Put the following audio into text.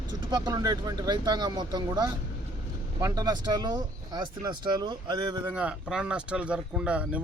చుట్టుపక్కల ఉండేటువంటి రైతాంగం మొత్తం కూడా పంట నష్టాలు, ఆస్తి నష్టాలు, అదేవిధంగా ప్రాణ నష్టాలు జరగకుండా.